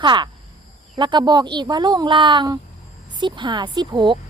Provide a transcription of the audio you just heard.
ค่ะ แล้วก็บอกอีกว่าลงลาง 15 16